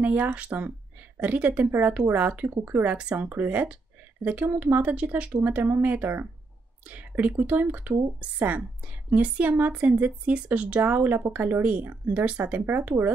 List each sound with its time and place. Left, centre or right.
0.0 s a woman's voice: right